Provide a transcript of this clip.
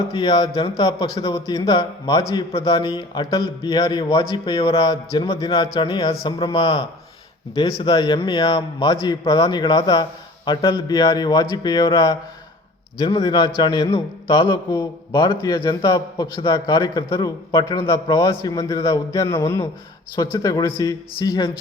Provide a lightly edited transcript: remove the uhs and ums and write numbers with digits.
ಭಾರತೀಯ ಜನತಾ ಪಕ್ಷದ ವತಿಯಿಂದ ಮಾಜಿ ಪ್ರಧಾನಿ ಅಟಲ್ ಬಿಹಾರಿ ವಾಜಪೇಯಿಯವರ ಜನ್ಮದಿನಾಚರಣೆಯ ಸಂಭ್ರಮ. ದೇಶದ ಹೆಮ್ಮೆಯ ಮಾಜಿ ಪ್ರಧಾನಿಗಳಾದ ಅಟಲ್ ಬಿಹಾರಿ ವಾಜಪೇಯಿಯವರ ಜನ್ಮದಿನಾಚರಣೆಯನ್ನು ತಾಲೂಕು ಭಾರತೀಯ ಜನತಾ ಪಕ್ಷದ ಕಾರ್ಯಕರ್ತರು ಪಟ್ಟಣದ ಪ್ರವಾಸಿ ಮಂದಿರದ ಉದ್ಯಾನವನ್ನು ಸ್ವಚ್ಛತೆಗೊಳಿಸಿ ಸಿಹಿ.